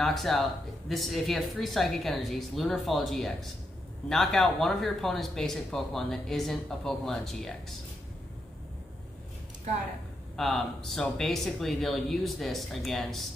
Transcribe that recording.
Knocks out this if you have 3 Psychic Energies, Lunarfall GX. Knock out one of your opponent's basic Pokemon that isn't a Pokemon GX. Got it. So basically, they'll use this against